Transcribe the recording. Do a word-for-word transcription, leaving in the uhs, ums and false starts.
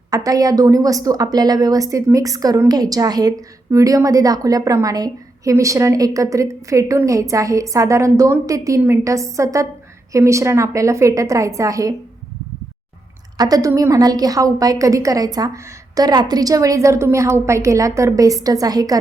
आता या दोन्ही वस्तू आपल्याला व्यवस्थित मिक्स करून घ्यायच्या आहेत. व्हिडिओमध्ये दाखवल्याप्रमाणे हे मिश्रण एकत्रित फेटून घ्यायचं आहे. साधारण दोन ते तीन मिनटं सतत हे मिश्रण आपल्याला फेटत राहायचं आहे. आता तुम्ही म्हणाल की हा उपाय कधी करायचा, तर रात्रीच्या वेळी जर तुम्ही हा उपाय केला तर बेस्टच आहे. कारण